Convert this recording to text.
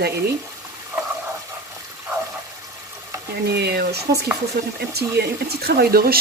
الجزائري. يعني je pense qu'il faut faire un petit travail de.